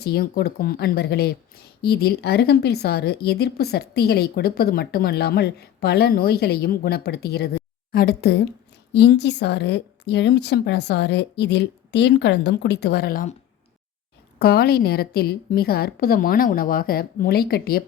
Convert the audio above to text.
கொடுக்கும் அன்பர்களே. இதில் அருகம்பில் சாறு எதிர்ப்பு சக்திகளை கொடுப்பது மட்டுமல்லாமல் பல நோய்களையும் குணப்படுத்துகிறது. அடுத்து இஞ்சி சாறு, எலுமிச்சம்பழ சாறு, இதில் தேன் கலந்தும் குடித்து வரலாம். காலை நேரத்தில் மிக அற்புதமான உணவாக முளைக்கட்டிய.